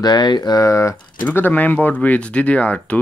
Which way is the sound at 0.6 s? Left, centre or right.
Left.